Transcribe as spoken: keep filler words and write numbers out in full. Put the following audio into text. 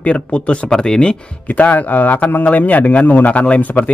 Hampir putus seperti ini. Kita uh, akan mengelemnya dengan menggunakan lem seperti